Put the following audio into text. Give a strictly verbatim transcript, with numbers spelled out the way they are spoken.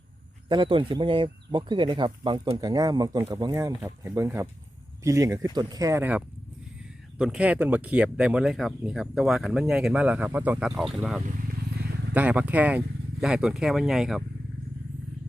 แต่ละต้นสิบ่ใหญ่บ่คือกันนะครับ บางต้นก็งามบางต้นก็บ่งามครับให้เบิ่งครับ พี่เลี้ยงก็คือต้นแค่นะครับ ต้นแค่ต้นบะเขียบได้หมดเลยครับนี่ครับแต่ว่าขันมันใหญ่ขึ้นมาแล้วครับเพราะต้องตัดออกกันว่าครับ จะให้พักแค่จะให้ต้นแค่มันใหญ่ครับ